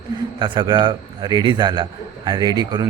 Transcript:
त्या सगळा रेडी झाला आणि रेडी करून.